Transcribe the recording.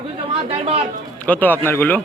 কত আপনারগুলো?